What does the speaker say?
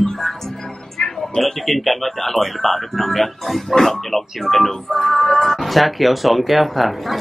เดี๋ยวเราจะกินกันว่าจะอร่อยหรือเปล่าด้วยพี่น้องเด้อเราจะลองชิมกันดู ชาเขียว2แก้วค่ะ